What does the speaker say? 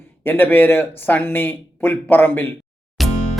എന്റെ പേര് സണ്ണി പുൽപ്പറമ്പിൽ.